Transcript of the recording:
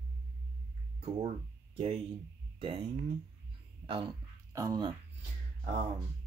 Gorgui Dieng? I don't know.